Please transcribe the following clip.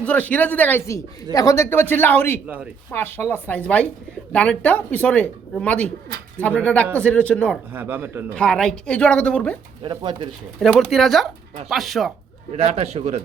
জোড়া সিরাজি দেখাইছি, এখন দেখতে পাচ্ছি লাহোরি। লাহোরি। মাশাআল্লাহ সাইজ ভাই, ডানেরটা পিছনে মাদি, সামনেরটা ডাকতেছে, এটা হচ্ছে নর। হ্যাঁ, বামেরটা নর। হ্যাঁ রাইট। এই জোড়া কত পড়বে? এটা 3500। এটা পড়বে 3500। এটা 2800 করে।